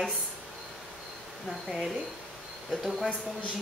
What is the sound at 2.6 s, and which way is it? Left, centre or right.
Speech, centre.